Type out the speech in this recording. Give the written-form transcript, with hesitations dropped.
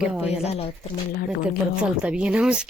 घ्यावा याला. झाला तर म्हणलं हटवून नाहीतर परत चालता बी येणं मुश्किल.